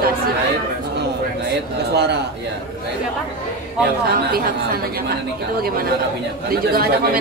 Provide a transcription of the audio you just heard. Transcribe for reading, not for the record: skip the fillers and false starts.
Terkait Suara. Ya, terkait Siapa? Oh, pihak sananya, Kak. Bagaimana nih, Kak? Itu bagaimana, Kak? Menanggapinya? Dan juga ada komen.